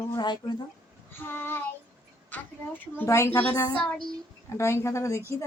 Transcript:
High করে দাও। High, এখন আমার সময়। ড্রয়িং খাতাটা। সরি। ড্রয়িং খাতাটা দেখিয়ে দাও।